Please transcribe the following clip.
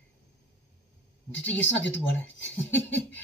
你这一算就多了。